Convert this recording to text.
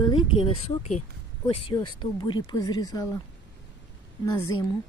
Великий, високий, ось його стовбурі позрізала на зиму.